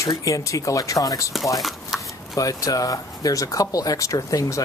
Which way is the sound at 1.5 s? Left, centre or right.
Centre.